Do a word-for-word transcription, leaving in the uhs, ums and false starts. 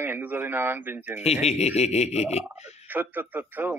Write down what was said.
ఎందుకు చదివినా అనిపించింది. తు, తు, తు, తు.